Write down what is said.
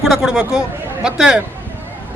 ಕೂಡ ಕೊಡಬೇಕು. ಮತ್ತು.